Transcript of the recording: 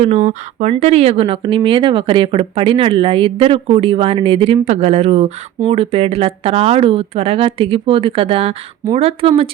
ఒంటరి యగునొకని మీద ఒకరి ఒకడు పడినడల ఇద్దరు కూడి వానిని ఎదిరింపగలరు. మూడు పేడల త్రాడు త్వరగా తెగిపోదు కదా. మూఢత్వము.